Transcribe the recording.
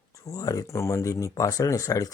જો આ રીતનું મંદિરની પાછળની સાઈડથી.